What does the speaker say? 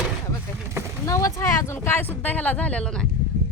हा बघा हे. नवच आहे अजून, काय सुद्धा ह्याला झालेलं नाही.